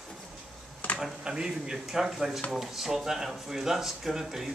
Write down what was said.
And even your calculator will sort that out for you. That's going to be